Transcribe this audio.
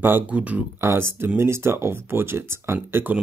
Bagudu as the Minister of Budget and Economic.